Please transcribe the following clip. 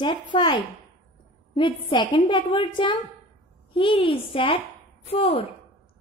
At 5. With second backward jump, he reached at 4.